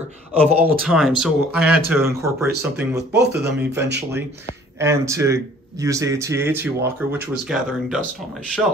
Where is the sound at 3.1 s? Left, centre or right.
Right.